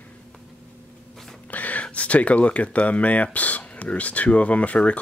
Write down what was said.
Let's take a look at the maps. There's two of them if I recall.